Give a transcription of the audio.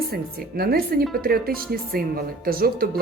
Писанці нанесені патріотичні символи та жовто.